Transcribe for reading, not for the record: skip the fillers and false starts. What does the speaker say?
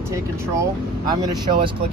Take control. I'm going to show us clicking.